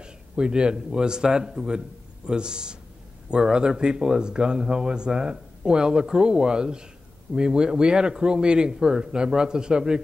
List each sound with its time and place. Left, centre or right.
0.0 s speech: centre